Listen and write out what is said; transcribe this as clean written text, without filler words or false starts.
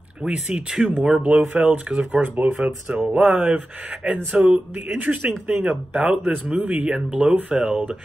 We see two more Blofelds, because of course Blofeld's still alive. And so the interesting thing about this movie and Blofeld